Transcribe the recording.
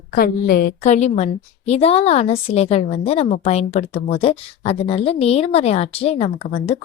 கல், களிமண் இதாலான சிலைகள் வந்து நம்ம பயன்படுத்தும் போது அது நல்ல நேர்மறை ஆற்றலை நமக்கு வந்து.